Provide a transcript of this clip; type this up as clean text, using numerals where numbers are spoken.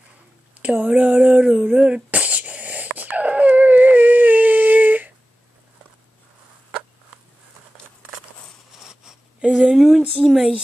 Does anyone see my